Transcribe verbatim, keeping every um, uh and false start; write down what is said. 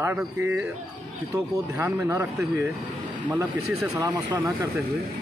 Ward के हितों को ध्यान में न रखते हुए, मतलब किसी से सलाह मशवरा न करते हुए।